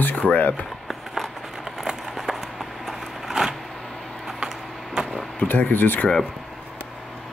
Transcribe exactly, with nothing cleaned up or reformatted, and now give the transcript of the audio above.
Crap? What the heck is this crap?